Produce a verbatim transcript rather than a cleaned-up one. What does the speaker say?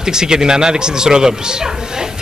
Και την ανάδειξη της Ροδόπης.